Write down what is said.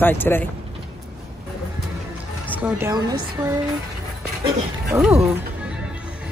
Today. Let's go down this way. Oh.